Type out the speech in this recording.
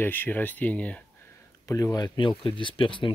Растения поливают мелкодисперсным